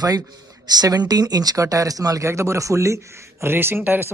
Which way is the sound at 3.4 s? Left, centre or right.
Right.